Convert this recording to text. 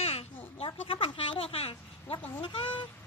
นี่ยกให้เขาผ่อนคลายด้วยค่ะ ยกอย่างนี้นะคะ